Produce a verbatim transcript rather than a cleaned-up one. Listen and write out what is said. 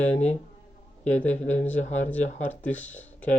Yedeklerinizi harici hard diske.